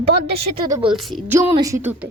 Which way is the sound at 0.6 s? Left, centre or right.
Right.